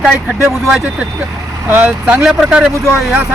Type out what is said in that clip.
काही खड्डे बुजवायचे ते चांगल्या प्रकारे बुजवावे यासाठी.